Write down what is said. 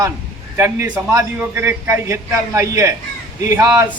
त्यांनी समाधी वगैरे काही घेतलेलं नाहीये. देहा.